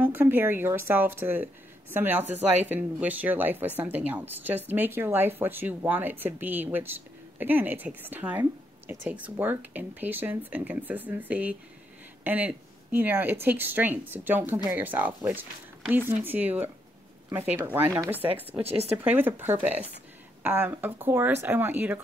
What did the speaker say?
Don't compare yourself to someone else's life and wish your life was something else. Just make your life what you want it to be, which, again, it takes time, it takes work and patience and consistency, and it takes strength. So don't compare yourself, which leads me to my favorite one, number 6, which is to pray with a purpose. Of course, I want you to